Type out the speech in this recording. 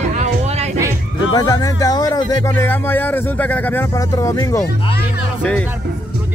Ahora. Supuestamente ahora, ustedes cuando llegamos allá resulta que la cambiaron para otro domingo. Sí.